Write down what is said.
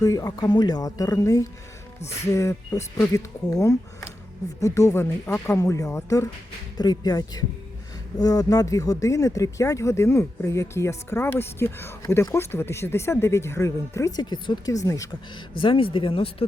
Акумуляторний з провідком, вбудований акумулятор 3-5, 1-2 години, 3-5 годин, ну, при якій яскравості, буде коштувати 69 гривень, 30% знижка замість 90.